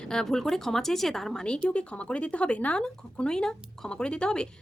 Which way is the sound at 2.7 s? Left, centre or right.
Left.